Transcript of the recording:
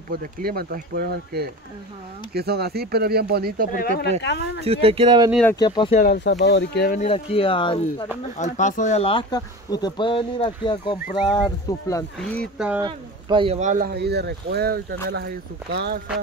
De clima, entonces por eso es que son así, pero bien bonito, porque pues, si usted quiere venir aquí a pasear a El Salvador y quiere venir aquí al Paso de Alaska, usted puede venir aquí a comprar sus plantitas para llevarlas ahí de recuerdo y tenerlas ahí en su casa.